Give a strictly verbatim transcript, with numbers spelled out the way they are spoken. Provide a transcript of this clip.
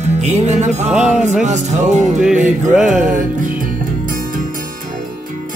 Even the pawns must hold a grudge.